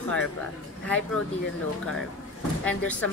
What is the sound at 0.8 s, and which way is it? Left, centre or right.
Speech, centre.